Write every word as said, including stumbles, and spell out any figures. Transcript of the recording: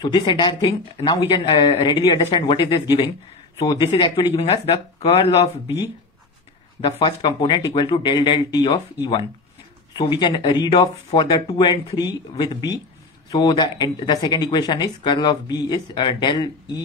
So this entire thing, now we can uh, readily understand what is this giving. So this is actually giving us the curl of B, the first component, equal to del del T of E one. So we can read off for the two and three with B. So the, the second equation is curl of B is uh, del E.